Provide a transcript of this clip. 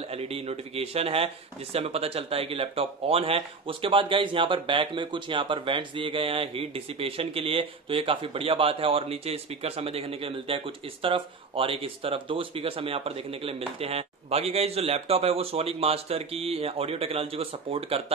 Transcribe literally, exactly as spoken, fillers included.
L E D notification है जिससे हमें पता चलता है कि लैपटॉप ऑन है। उसके बाद गाइज यहाँ पर बैक में कुछ यहाँ पर वेंट्स दिए गए हैं हीट डिसिपेशन के लिए, तो ये काफी बढ़िया बात है। और नीचे स्पीकर हमें देखने के लिए मिलते हैं कुछ इस तरफ और एक इस तरफ, दो स्पीकर हमें यहाँ पर देखने के लिए मिलते हैं। बाकी गाइज जो लैपटॉप है वो सोनिक मास्टर की ऑडियो टेक्नोलॉजी को सपोर्ट करता